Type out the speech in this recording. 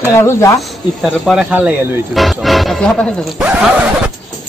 রোজা। ইফতারের পরে খালে গেল। তুই হাতা খাইছিস?